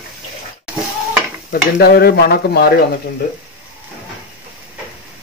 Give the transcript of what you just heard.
ഇതിന്റെ ഒരു മണമൊക്കെ മാറി വന്നിട്ടുണ്ട്.